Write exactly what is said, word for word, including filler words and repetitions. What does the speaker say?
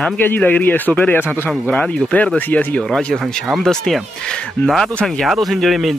शाम क्या जी लग रही है। इस तो पहले असां तुसां ग्रां दी दोपहर दसी असी और अज असां शाम दसते हैं ना। तुसां याद होसन जेह्ड़े मैं।